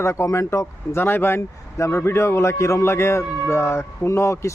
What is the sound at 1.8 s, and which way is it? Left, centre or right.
Speech, left.